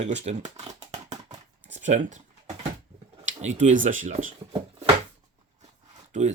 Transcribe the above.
Czegoś ten sprzęt. I tu jest zasilacz. Tu jest.